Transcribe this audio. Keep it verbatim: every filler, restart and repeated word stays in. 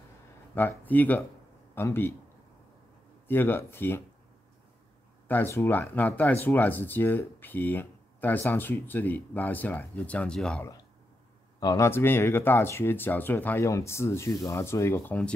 来，第一个横笔，第二个停，带出来，那带出来直接平，带上去，这里拉下来，就这样就好了。好，那这边有一个大缺角，所以它用字去把它做一个空间。